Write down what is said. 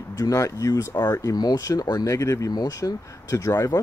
Do not use our emotion or negative emotion to drive us.